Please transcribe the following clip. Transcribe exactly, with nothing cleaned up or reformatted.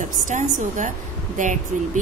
Substance होगा that will be.